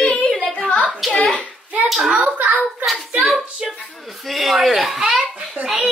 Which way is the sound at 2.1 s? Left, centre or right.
Right.